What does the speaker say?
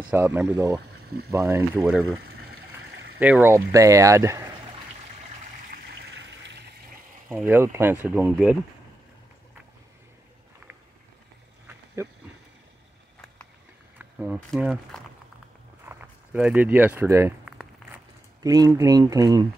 Out, remember the vines or whatever. They were all bad. All the other plants are doing good. Yep. Oh, yeah. That's what I did yesterday. Clean, clean, clean.